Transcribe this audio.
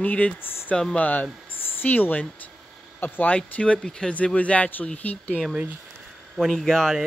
Needed some sealant applied to it because it was actually heat damaged when he got it.